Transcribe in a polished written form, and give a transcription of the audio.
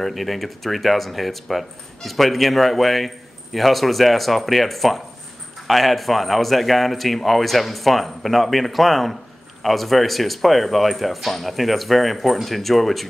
And he didn't get the 3,000 hits, but he's played the game the right way. He hustled his ass off, but he had fun. I had fun. I was that guy on the team always having fun, but not being a clown. I was a very serious player, but I like to have fun. I think that's very important to enjoy what you